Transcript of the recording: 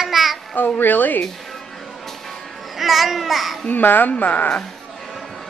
Oh, really? Mama. Mama.